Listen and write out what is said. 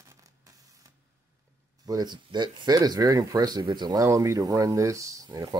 But that FET is very impressive. It's allowing me to run this, and if I